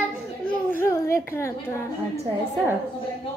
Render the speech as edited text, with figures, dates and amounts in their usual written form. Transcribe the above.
देख रहा था। अच्छा ऐसा।